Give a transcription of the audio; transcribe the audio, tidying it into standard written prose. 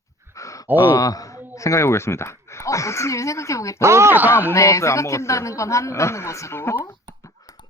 어우, 아, 생각해 보겠습니다. 오치님이 생각해보겠다. 오케이, 방아 못 네, 먹었어요. 안 먹었어요. 생각한다는 건 한다는 것으로.